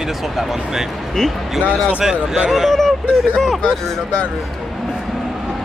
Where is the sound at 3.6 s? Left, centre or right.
Centre.